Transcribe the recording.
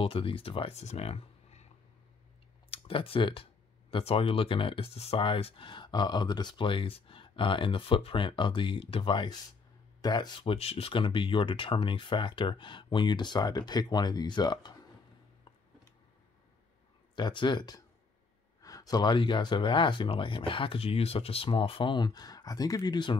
Both of these devices, man. That's it. That's all you're looking at is the size of the displays and the footprint of the device. That's what is going to be your determining factor when you decide to pick one of these up. That's it. So a lot of you guys have asked, like, hey, man, how could you use such a small phone? I think if you do some